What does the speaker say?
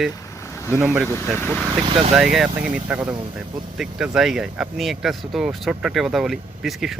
দু নম্বরে করতে হয়, প্রত্যেকটা জায়গায় আপনাকে মিথ্যা কথা বলতে হয়, প্রত্যেকটা জায়গায়। আপনি একটা ছোট্ট একটা কথা বলি, প্রেসক্রিপশন।